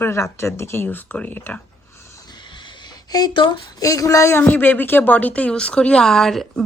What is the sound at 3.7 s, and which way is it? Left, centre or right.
Speech, left.